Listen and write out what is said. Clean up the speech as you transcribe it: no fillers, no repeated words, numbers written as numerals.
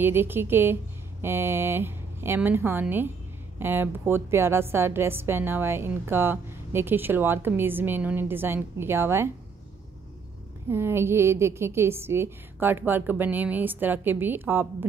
ये देखिए कि ऐमन खान ने बहुत प्यारा सा ड्रेस पहना हुआ है। इनका देखिए शलवार कमीज़ में इन्होंने डिज़ाइन किया हुआ है। ये देखिए कि इसमें कट वर्क बने हुए, इस तरह के भी आप।